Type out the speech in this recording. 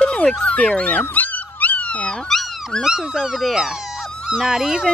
A new experience. Yeah. And look who's over there. Not even.